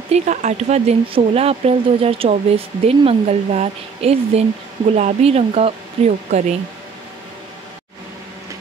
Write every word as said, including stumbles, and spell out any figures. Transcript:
का आठवां दिन सोलह अप्रैल दो हज़ार चौबीस, दिन मंगलवार। इस दिन गुलाबी रंग का प्रयोग करें।